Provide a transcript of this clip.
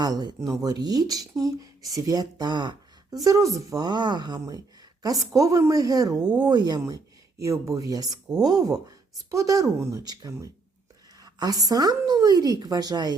Новорічні свята з розвагами, казковими героями і обов'язково з подаруночками. А сам Новий рік вважається.